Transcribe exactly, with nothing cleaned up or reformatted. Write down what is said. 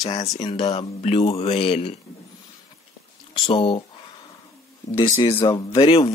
As in the blue whale. So this is a very.